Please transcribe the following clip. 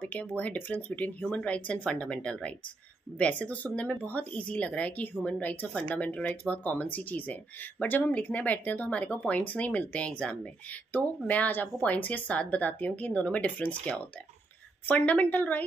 है वो है difference between human rights and fundamental rights. वैसे तो सुनने में बहुत इजी लग रहा है कि ह्यूमन राइट्स और फंडामेंटल राइट्स बहुत कॉमन सी चीज़ें हैं, बट जब हम लिखने बैठते हैं तो हमारे को पॉइंट्स नहीं मिलते हैं एग्जाम में। तो मैं आज आपको पॉइंट्स के साथ बताती हूँ कि इन दोनों में डिफरेंस क्या होता है। Fundamental right.